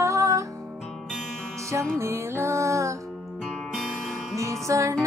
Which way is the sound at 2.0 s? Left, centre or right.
Right.